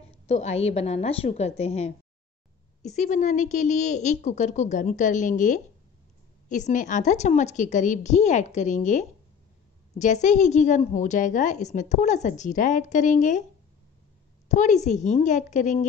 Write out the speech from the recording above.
तो आइए बनाना शुरू करते हैं। इसे बनाने के लिए एक कुकर को गर्म कर लेंगे। इसमें आधा चम्मच के करीब घी ऐड करेंगे। जैसे ही घी गर्म हो जाएगा इसमें थोड़ा सा जीरा ऐड करेंगे, थोड़ी सी हींग ऐड करेंगे।